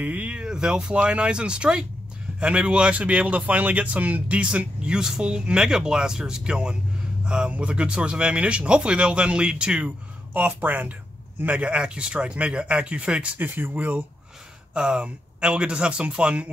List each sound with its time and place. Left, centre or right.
0.0 s speech: right
10.3 s speech: right
13.4 s speech: right
14.7 s speech: centre